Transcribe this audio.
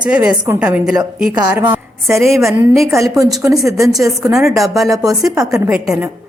వేసుకుంటాం ఇందులో ఈ కారం. సరే, ఇవన్నీ కలిపి ఉంచుకుని సిద్ధం చేసుకున్నాను. డబ్బాలో పోసి పక్కన పెట్టాను.